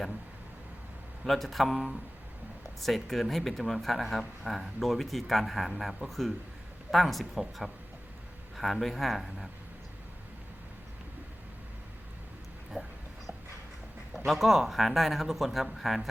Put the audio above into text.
ยน เราจะทำ เศษเกินให้เป็นจำนวนคละนะครับโดยวิธีการหารนะครับก็คือตั้ง 16 ครับ หารด้วย 5 นะครับ เราก็หารได้นะครับทุกคนครับหาร